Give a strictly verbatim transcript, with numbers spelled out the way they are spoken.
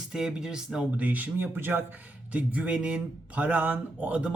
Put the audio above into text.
İsteyebilirsin ama bu değişimi yapacak. İşte güvenin, paran, o adım.